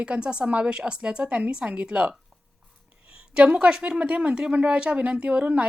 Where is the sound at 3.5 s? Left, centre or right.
Centre.